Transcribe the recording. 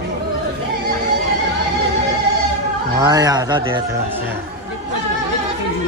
ཨ་ཡ་ད་དེ་དེ་ཟེར།